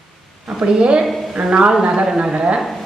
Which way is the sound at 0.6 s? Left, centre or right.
Right.